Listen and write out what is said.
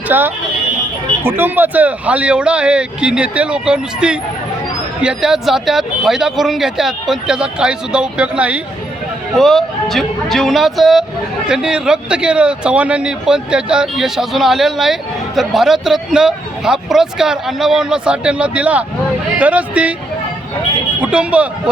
च्या कुटुंबाचं हाल एवढा आहे की नेते लोक नुसती येत्यात जात्यात, फायदा करून घेत्यात, पण त्याचा काहीसुद्धा उपयोग नाही. व जीवनाचं त्यांनी रक्त केलं चव्हाणांनी, पण त्याच्या यश अजून आलेलं नाही. तर भारतरत्न हा पुरस्कार अण्णाभाऊंना साठेंना दिला तरच ती कुटुंब.